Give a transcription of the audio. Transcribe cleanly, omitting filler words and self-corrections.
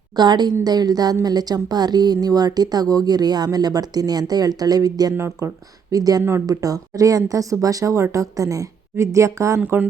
ಗಾಡಿಯಿಂದ ಇಳ್ದಾದ್ಮೇಲೆ ಚಂಪಾ, ರೀ ನೀವು ಹರಟಿ ಹೋಗಿರಿ, ಆಮೇಲೆ ಬರ್ತೀನಿ ಅಂತ ಹೇಳ್ತಾಳೆ ವಿದ್ಯಾನ್ ನೋಡ್ಬಿಟ್ಟು. ಸರಿ ಅಂತ ಸುಭಾಷ ಹೊರಟೋಗ್ತಾನೆ. ವಿದ್ಯಕ್ಕ ಅನ್ಕೊಂಡು.